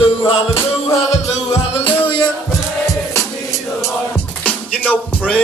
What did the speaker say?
Hallelujah, hallelujah, hallelujah. You know, praise.